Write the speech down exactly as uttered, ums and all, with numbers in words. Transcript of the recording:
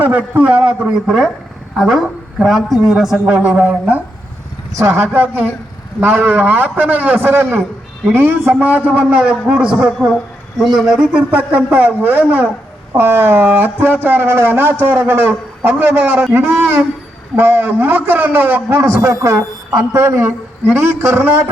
ವ್ಯಕ್ತಿ ಯಾರಾದರೂ ಇದ್ದರೆ ಅದು ಕ್ರಾಂತಿವೀರ ಸಂಗೊಳ್ಳಿ ರಾಯಣ್ಣ. ಸೊ ಹಾಗಾಗಿ ನಾವು ಆತನ ಹೆಸರಲ್ಲಿ ಇಡೀ ಸಮಾಜವನ್ನು ಒಗ್ಗೂಡಿಸಬೇಕು. ಇಲ್ಲಿ ನಡೀತಿರ್ತಕ್ಕಂಥ ಏನು ಆ, ಅತ್ಯಾಚಾರಗಳು, ಅನಾಚಾರಗಳು, ಅವ್ಯವಹಾರ, ಇಡೀ ಮ- ಯುವಕರನ್ನು ಒಗ್ಗೂಡಿಸಬೇಕು ಅಂತೇಳಿ ಇಡೀ ಕರ್ನಾಟಕ.